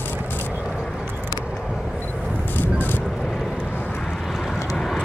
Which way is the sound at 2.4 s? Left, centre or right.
Left.